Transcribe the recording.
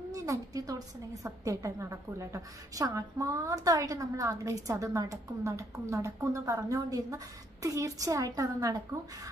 Negative thoughts ഉണ്ടെങ്കിൽ സത്യമായിട്ട് അത് നടക്കൂല കേട്ടോ. പക്ഷെ ആത്മാർത്ഥമായിട്ട് നമ്മൾ ആഗ്രഹിച്ച് അത് നടക്കും നടക്കും നടക്കും എന്ന് പറഞ്ഞുകൊണ്ടിരുന്ന തീർച്ചയായിട്ടും അത് നടക്കും.